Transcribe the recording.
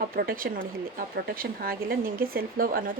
ಆ ಪ್ರೊಟೆಕ್ಷನ್ ನೋಡಿ ಇಲ್ಲಿ, ಆ ಪ್ರೊಟೆಕ್ಷನ್ ಆಗಿಲ್ಲ ನಿಮಗೆ ಸೆಲ್ಫ್ ಲವ್ ಅನ್ನೋದು.